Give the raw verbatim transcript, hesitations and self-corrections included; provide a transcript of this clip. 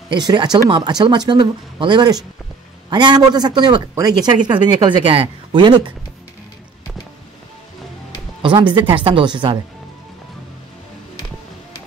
E şurayı açalım mı abi? Açalım mı açmayalım mı? Vallahi var ya. Hani hem orada saklanıyor bak. Oraya geçer geçmez beni yakalayacak yani. Uyanık. O zaman biz de tersten dolaşırız abi.